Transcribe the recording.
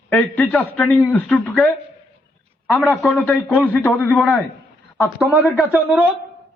এই teachers training ইনস্টিটিউটকে আমরা কোনোতেই কলুষিত হতে দিব নাই। আর তোমাদের কাছে অনুরোধ,